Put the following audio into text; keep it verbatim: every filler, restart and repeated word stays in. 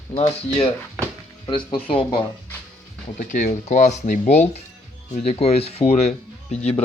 У нас є приспособа, отакий от класний болт від якоїсь фури підібраний.